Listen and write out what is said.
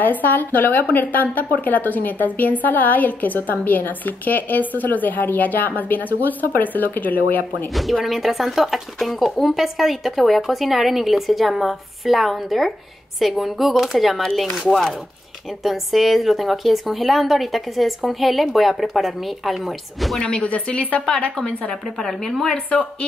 De sal. No le voy a poner tanta porque la tocineta es bien salada y el queso también, así que esto se los dejaría ya más bien a su gusto, pero esto es lo que yo le voy a poner. Y bueno, mientras tanto aquí tengo un pescadito que voy a cocinar. En inglés se llama flounder, según Google se llama lenguado. Entonces lo tengo aquí descongelando. Ahorita que se descongele voy a preparar mi almuerzo. Bueno amigos, ya estoy lista para comenzar a preparar mi almuerzo. Y